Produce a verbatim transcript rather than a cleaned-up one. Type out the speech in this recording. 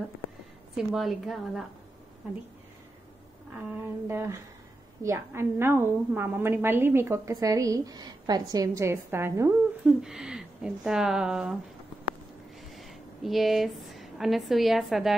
సింబాలిక్గా అలా అది. And yeah, and now మా అమ్మమ్మని మళ్ళీ మీకు ఒక్కసారి పరిచయం చేస్తాను. ఎంత ఎస్, అనసూయ సదా.